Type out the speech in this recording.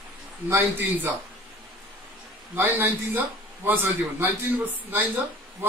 19 za 9 19 za 171, 19 9 za.